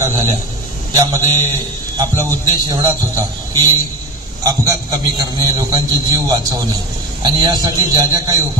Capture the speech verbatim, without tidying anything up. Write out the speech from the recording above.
झाल्या. त्यामध्ये आपला उद्देश एवढाच होता की अपघात कमी करणे, लोकांचे जीव वाचवणे आणि यासाठी ज्या ज्या काही उपाय.